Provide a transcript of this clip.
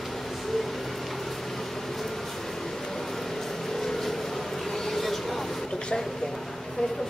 Το ξέρετε.